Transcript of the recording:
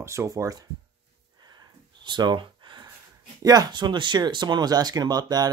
So forth. So yeah, so to share, someone was asking about that.